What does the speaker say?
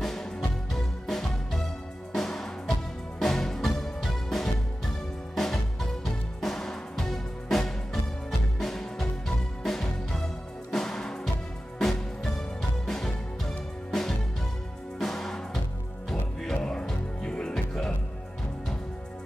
What we are, you will become.